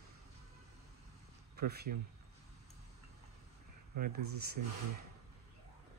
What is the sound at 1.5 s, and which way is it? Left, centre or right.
Speech, right.